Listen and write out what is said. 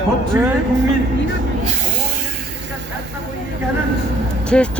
법치의 국민 5년 낫다고 얘기하는. 제스처.